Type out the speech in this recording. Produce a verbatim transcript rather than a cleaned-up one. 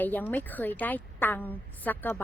ยังไม่เคยได้ตังค์สักกะบาท